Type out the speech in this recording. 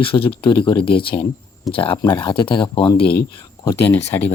সুযোগ তৈরি করে দিয়েছেন যা আপনার হাতে থাকা ফোন দিয়েই খতিয়ানের সার্টিফিকেট।